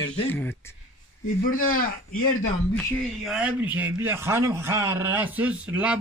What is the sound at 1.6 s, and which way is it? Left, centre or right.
Speech, left.